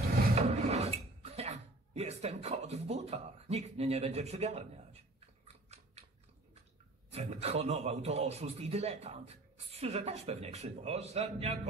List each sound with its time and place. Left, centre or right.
0.3 s filing: right
5.7 s scissors: right
7.1 s a man's voice: right